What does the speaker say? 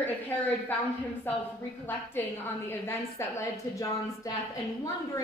If Herod found himself recollecting on the events that led to John's death and wondering